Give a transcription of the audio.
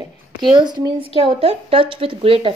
केयर्स्ड means क्या होता है? Touch with great.